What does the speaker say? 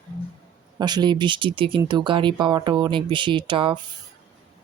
আসলে এই বৃষ্টিতে কিন্তু গাড়ি পাওয়াটাও অনেক বেশি টাফ।